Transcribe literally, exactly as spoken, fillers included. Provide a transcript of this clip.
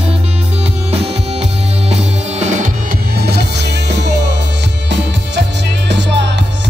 Touch you once, touch you twice.